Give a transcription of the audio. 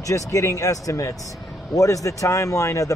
Just getting estimates. What is the timeline of the